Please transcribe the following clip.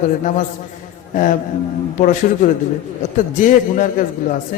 করে, নামাজ পড়া শুরু করে দেবে। অর্থাৎ যে গুনার কাজগুলো আছে।